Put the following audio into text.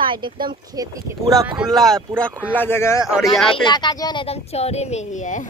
एकदम खेती के पूरा खुला है, पूरा खुला जगह है। और यहाँ पे इलाका जो है ना एकदम चौड़े में ही है।